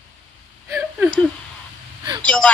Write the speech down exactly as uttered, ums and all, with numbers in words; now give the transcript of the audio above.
Vô.